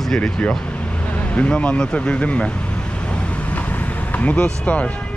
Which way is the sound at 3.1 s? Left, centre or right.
Left.